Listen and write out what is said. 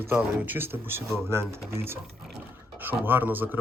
Віталій очистив бусідо, гляньте, дивіться, щоб гарно закривати.